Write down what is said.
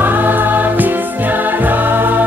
Пісня.